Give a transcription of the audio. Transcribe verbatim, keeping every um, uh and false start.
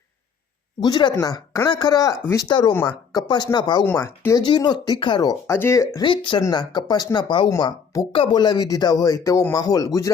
ગુજરાતના ઘણા ખરા વિસ્તારોમાં કપાસના ભાવમાં તેજીનો તિખારો. આજે રીતસરના કપાસના ભાવમાં ભૂક્કા બોલાવી દીધા હોય તેવો માહોલ ગુજરાત.